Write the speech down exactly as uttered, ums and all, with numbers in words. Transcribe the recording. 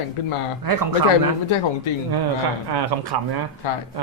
แต่งขึ้นมา ให้ขำๆ ไม่ใช่ นะ ไม่ใช่ของจริง เออ อ่า อ่าขำๆนะ ใช่